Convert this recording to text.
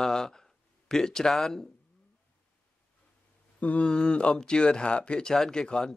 ភាគច្រើន អ៊ំជឿថាភាគច្រើនគេគ្រាន់